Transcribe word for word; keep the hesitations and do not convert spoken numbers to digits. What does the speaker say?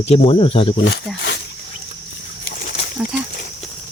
เก็บม้วนเนาะสาวทุกคนเนาะ เอาค่ะ